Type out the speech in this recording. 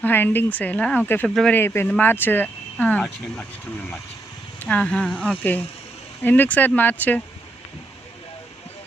Ending సేలా? Okay, ఫిబ్రవరి అయిపోయింది, March. మార్చి, మార్చి, మార్చి. ఆహా, okay. ఎందుకు సార్ మార్చ్?